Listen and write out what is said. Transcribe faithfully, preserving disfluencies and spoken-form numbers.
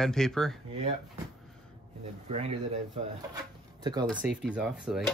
Sandpaper. Yep. And the grinder that I've uh, took all the safeties off so I